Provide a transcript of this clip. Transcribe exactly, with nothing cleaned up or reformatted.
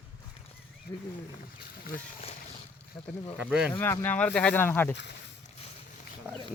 কাটবেন? আপনি আমার দেখাই দেন, আমি হাঁটি।